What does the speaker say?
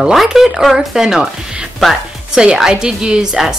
Like it or if they're not. But so yeah, I did use